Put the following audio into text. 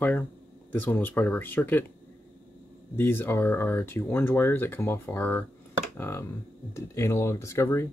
This one was part of our circuit. These are our two orange wires that come off our analog discovery.